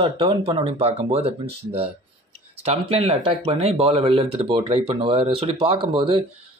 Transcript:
Turn பண்ண அப்படின்னு பார்க்கும்போது, that means இந்த ஸ்டம்ப் லைனில் அட்டாக் பண்ணி பாலை வெளில எடுத்துகிட்டு போக ட்ரை பண்ணுவார். சொல்லி பார்க்கும்போது.